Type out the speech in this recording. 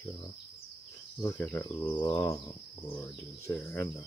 Look at her long, gorgeous hair and the